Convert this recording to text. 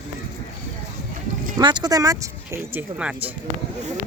মাছ কোথায়? মাছ, এই যে মাছ।